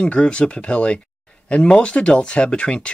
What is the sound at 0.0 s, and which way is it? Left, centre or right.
Speech, left.